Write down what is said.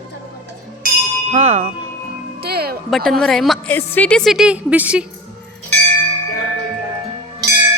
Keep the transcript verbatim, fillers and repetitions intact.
हां. ते बटनवर आहे. स्वीटी, स्वीटी, बिशी.